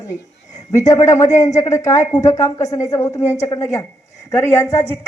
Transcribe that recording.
विद्यापीठामध्ये यांच्याकडे काय कुठं काम कसं न्यायचं भाऊ, तुम्ही यांच्याकडनं घ्या, कारण यांचा जितका.